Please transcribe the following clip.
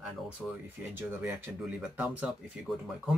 And also, if you enjoy the reaction, do leave a thumbs up. If you go to my